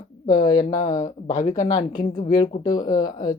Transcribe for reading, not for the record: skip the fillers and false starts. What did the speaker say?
यांना भाविकांना आणखीन वेळ कुठं.